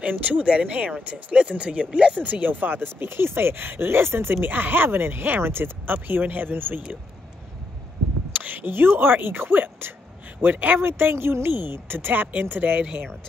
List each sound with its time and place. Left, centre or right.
0.0 s speech: right
0.5 s speech: right
2.2 s speech: right
4.4 s speech: right
8.3 s speech: right
10.8 s speech: right
12.1 s speech: right